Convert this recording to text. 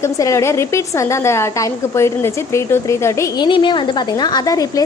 சீரியலோடைய repeats வந்து அந்த டைமுக்கு போயிட்டு இருந்துச்சு 3 to 3:30. இனிமே வந்து பார்த்தீங்கன்னா அதை ரிப்ளேஸ்.